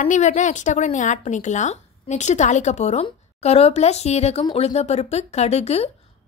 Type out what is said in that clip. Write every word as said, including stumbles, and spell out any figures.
தண்ணி வேணும்னா எக்ஸ்ட்ரா கூட நீங்கள் ஆட் பண்ணிக்கலாம். நெக்ஸ்ட்டு தாளிக்க போகிறோம். கருவேப்பிலை, சீரகம், உளுந்தப்பருப்பு, கடுகு.